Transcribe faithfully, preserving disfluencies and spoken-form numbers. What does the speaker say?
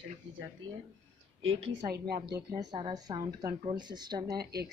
की जाती है। एक ही साइड में आप देख रहे हैं सारा sound control system है। एक।